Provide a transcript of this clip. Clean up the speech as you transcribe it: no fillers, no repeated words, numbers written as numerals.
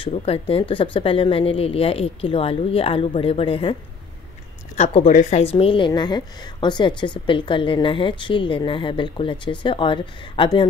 शुरू करते हैं। तो सबसे पहले मैंने ले लिया है 1 किलो आलू। ये आलू बड़े बड़े हैं, आपको बड़े साइज़ में ही लेना है और उसे अच्छे से पिल कर लेना है, छील लेना है बिल्कुल अच्छे से। और अभी हम